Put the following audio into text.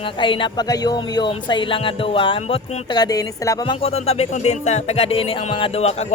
Nga kaina pagayom-yom sa ila nga duwa. Ambot kung taga diin sila. Pamangkuton ta bi kung diin sa taga diin ang mga duwa ka.